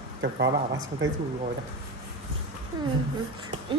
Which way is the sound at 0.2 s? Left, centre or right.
Right.